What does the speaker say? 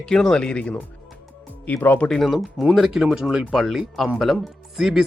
കിണർ നൽകിയിരിക്കുന്നു. ഈ പ്രോപ്പർട്ടിയിൽ നിന്നും 3.5 കിലോമീറ്ററിനുള്ളിൽ പള്ളി, അമ്പലം, CBSE.